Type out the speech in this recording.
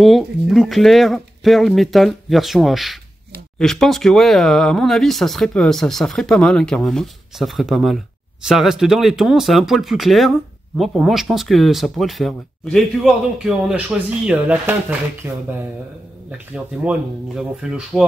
Blue Clair Pearl Metal version H. Et je pense que ouais, à mon avis, ça ferait pas mal hein, quand même. Hein. Ça ferait pas mal. Ça reste dans les tons, c'est un poil plus clair. Moi, pour moi, je pense que ça pourrait le faire. Ouais. Vous avez pu voir donc qu'on a choisi la teinte avec la cliente et moi. Nous avons fait le choix.